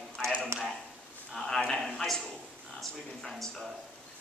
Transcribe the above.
I ever met, and I met him in high school. So we've been friends for